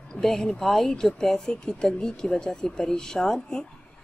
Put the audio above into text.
बहन भाई जो पैसे की तंगी की वजह से परेशान हैं।